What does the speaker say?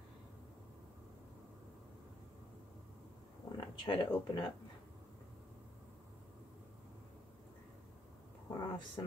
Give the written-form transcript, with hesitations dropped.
I want to try to open up, pour off some.